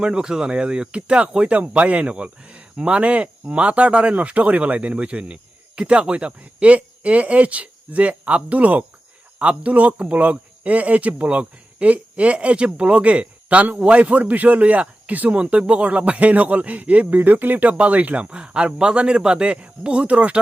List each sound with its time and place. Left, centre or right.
0.0 s speech: centre